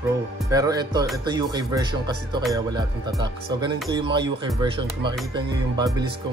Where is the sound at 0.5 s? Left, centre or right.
Centre.